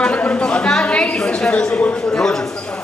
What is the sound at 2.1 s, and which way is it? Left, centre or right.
Speech, centre.